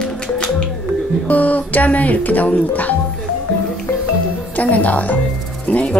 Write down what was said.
꾹 짜면 이렇게 나옵니다. 짜면 나와요. 네, 이걸.